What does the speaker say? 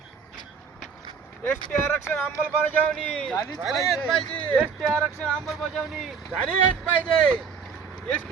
ST आरक्षण अंमलबजावणी झालीच पाहिजे. ST आरक्षण अंमलबजावणी झालीच पाहिजे. एसटी.